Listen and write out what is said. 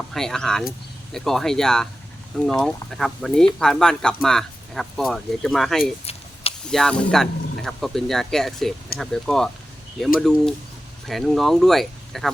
ให้อาหารและก็ให้ยาน้องๆนะครับ วันนี้พานบ้านกลับมานะครับ ก็เดี๋ยวจะมาให้ ยาเหมือนกันนะครับ ก็เป็นยาแก้อักเสบนะครับ เดี๋ยวมาดูแผลน้องๆด้วยนะครับ